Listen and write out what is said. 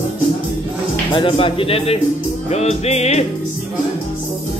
Mais uma partida entre Joãozinho e...